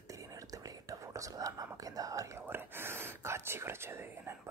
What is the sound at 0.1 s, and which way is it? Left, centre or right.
Whispering, right.